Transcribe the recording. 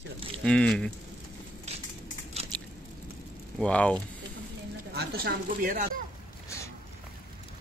Wow. आज तो शाम को भी है, रात।